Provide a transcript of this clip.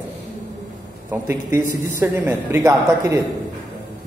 Então tem que ter esse discernimento. Obrigado, tá, querido?